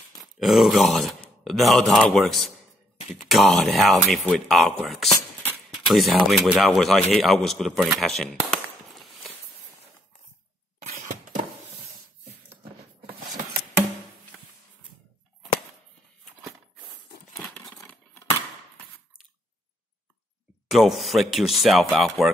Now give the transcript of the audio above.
Oh god, now that works. God help me with artworks. Please help me with artworks. I hate artworks with a burning passion. Go frick yourself, artwork.